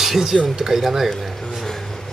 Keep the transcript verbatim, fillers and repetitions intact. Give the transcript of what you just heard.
リジオンとかいらないよね。うん。